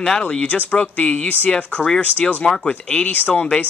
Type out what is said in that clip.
Natalie, you just broke the UCF career steals mark with 80 stolen bases.